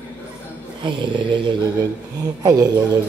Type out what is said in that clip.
Ay, ay, ay, ay, ay, ay, ay, ay, ay, ay.